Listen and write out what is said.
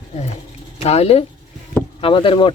তাহলে আমাদের।